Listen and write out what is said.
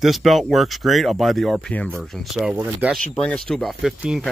This belt works great. I'll buy the RPM version. So that should bring us to about 15